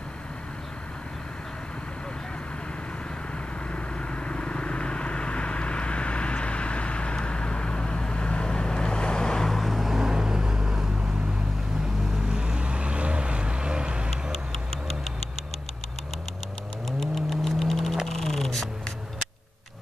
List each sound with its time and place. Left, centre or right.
3.7 s vehicle: left
9.5 s vehicle: centre
9.8 s vehicle: centre; by 14.1 s right
17.0 s typing: centre
18.1 s music: centre